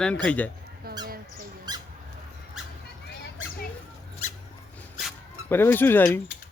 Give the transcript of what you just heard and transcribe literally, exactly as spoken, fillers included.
ખાઈ જાય. બરાબર, શું સારું?